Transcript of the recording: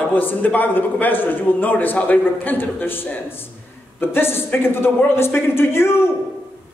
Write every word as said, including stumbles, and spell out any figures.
It's in the Bible, the book of Ezra. You will notice how they repented of their sins. But this is speaking to the world. It's speaking to you.